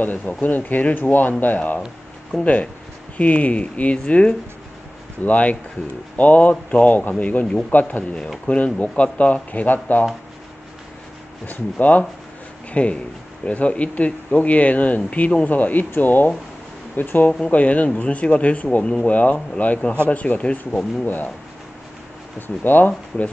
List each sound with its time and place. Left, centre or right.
0.0 s speech: left; by 4.4 s centre
5.2 s speech: left
8.5 s speech: left
11.4 s speech: left
17.5 s speech: left
22.6 s speech: left